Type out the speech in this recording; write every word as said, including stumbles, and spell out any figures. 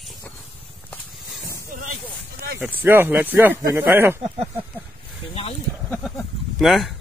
Let's go, let's go. Dito tayo. Na?